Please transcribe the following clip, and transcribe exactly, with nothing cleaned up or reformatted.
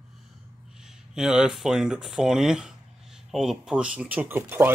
Yeah, I find it funny how the person took a private.